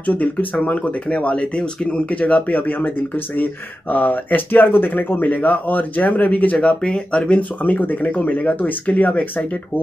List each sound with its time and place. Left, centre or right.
0.0 s speech: left
0.6 s speech: left
2.0 s speech: left
3.9 s speech: left
7.8 s speech: left